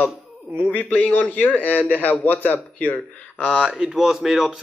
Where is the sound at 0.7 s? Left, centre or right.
Left.